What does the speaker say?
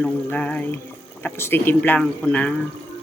Malunggay. Tapos titimplahan ko na.